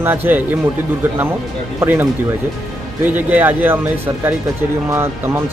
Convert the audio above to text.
છે એ મોટી દુર્ઘટનામાં પરિણમતી હોય છે. તો એ જગ્યાએ આજે અમે સરકારી કચેરીઓમાં તમામ.